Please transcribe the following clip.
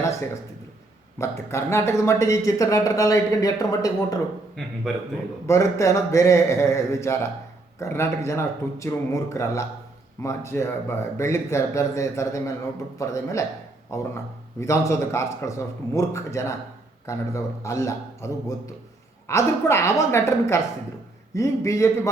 ಸೇರಿಸ್ತಿದ್ರು. ಮತ್ತು ಕರ್ನಾಟಕದ ಮಟ್ಟಿಗೆ ಈ ಚಿತ್ರನಟರನ್ನೆಲ್ಲ ಇಟ್ಕೊಂಡು ಎಷ್ಟರ ಮಟ್ಟಿಗೆ ಓಟ್ರು ಬರುತ್ತೆ. ಬರುತ್ತೆ ಅನ್ನೋದು ಬೇರೆ ವಿಚಾರ. ಕರ್ನಾಟಕ ಜನ ಅಷ್ಟು ಹುಚ್ಚರು ಮೂರ್ಖರಲ್ಲ. ಬೆಳ್ಳಿ ಪರದೆ ತರದೆ ಮೇಲೆ ನೋಡ್ಬಿಟ್ಟು ಪರದೆ ಮೇಲೆ ಅವ್ರನ್ನ ವಿಧಾನಸೌಧಕ್ಕೆ ಆರ್ಸ್ ಕಳಿಸೋಷ್ಟು ಮೂರ್ಖ ಜನ ಕನ್ನಡದವ್ರು ಅಲ್ಲ, ಅದು ಗೊತ್ತು. ಆದರೂ ಕೂಡ ಆವಾಗ ನಟರನ್ನ ಕರೆಸ್ತಿದ್ರು. ಈಗ BJP.